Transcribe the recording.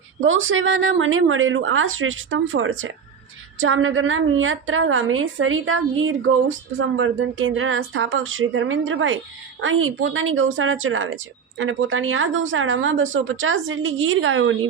ગૌસેવાના મને મળેલું આ શ્રેષ્ઠતમ ફળ છે. જામનગરના મિયાત્રા ગામે સરિતા ગીર ગૌ સંવર્ધન કેન્દ્રના સ્થાપક શ્રી ધર્મેન્દ્રભાઈ અહીં પોતાની ગૌશાળા ચલાવે છે અને પોતાની આ ગૌશાળામાં 250 જેટલી ગીર ગાયોની.